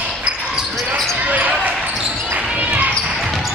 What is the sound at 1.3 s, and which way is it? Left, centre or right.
Basketball bounce, right.